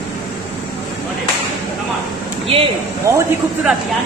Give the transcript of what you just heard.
ये बहुत ही खूबसूरत।